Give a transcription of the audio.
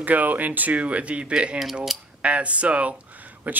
Go into the bit handle as so, which